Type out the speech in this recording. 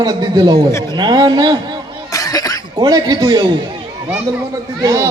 જ દીધેલા હોય. ના ના, કોણે કીધું એવું? રાંદલમાના જ દીધેલા. ના.